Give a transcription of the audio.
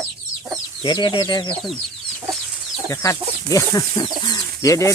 เดี๋ยวเดี๋ยวเดี๋ยวเดี๋ยวเพิ่ง จะคัดเดี๋ยว เดี๋ยวเดี๋ยว